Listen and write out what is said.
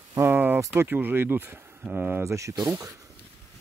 В стоке уже идут защита рук.